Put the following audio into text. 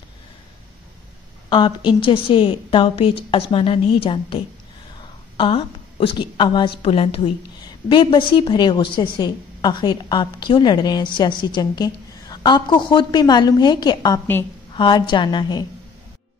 आप इन जैसे दाव पेच आजमाना नहीं जानते। आप, उसकी आवाज़ बुलंद हुई बेबसी भरे गुस्से से। आखिर आप क्यों लड़ रहे हैं सियासी जंगें? आपको खुद भी मालूम है कि आपने हार जाना है।